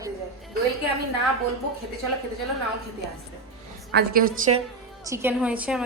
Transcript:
দোয়েলকে আমি না বলবো খেতে চলো খেতে চলো, নাও খেতে আসবে। আজকে হচ্ছে চিকেন হয়েছে।